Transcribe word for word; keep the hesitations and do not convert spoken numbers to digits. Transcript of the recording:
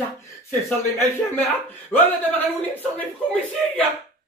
سير صلي مع الجماعة، وأنا دابا غنولي نصلي في ال commissariat.